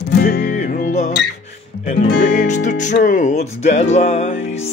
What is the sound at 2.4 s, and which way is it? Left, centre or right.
Music, left.